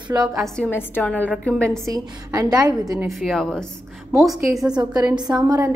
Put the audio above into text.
Flock assume external recumbency and die within a few hours. Most cases occur in summer and